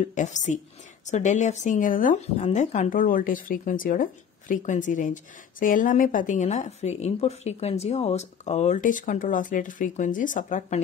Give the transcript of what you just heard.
FC. So del எஃப்சிங்கிறது தான் அந்த control voltage ஃப்ரீக்வன்சியோட frequency range. So எல்லாமே பார்த்தீங்கன்னா input ஃப்ரீக்வன்சியும் voltage control oscillator ஃப்ரீக்வன்சியும் subtract பண்ணி.